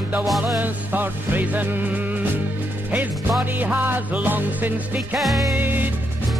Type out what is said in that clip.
The Wallace for treason. His body has long since decayed.